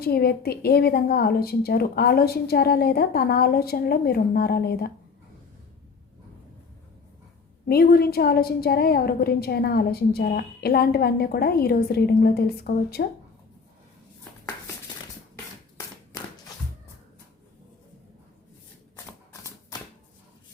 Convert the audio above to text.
ఈ వ్యక్తి ఏ విధంగా ఆలోచించారు, ఆలోచించారా లేదా, తన ఆలోచనలో మీరు ఉన్నారా లేదా, మీ గురించి ఆలోచించారా, ఎవరి గురించి అయినా ఆలోచించారా, ఇలాంటివన్నీ కూడా ఈరోజు రీడింగ్లో తెలుసుకోవచ్చు.